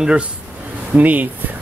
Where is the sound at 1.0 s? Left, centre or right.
Right.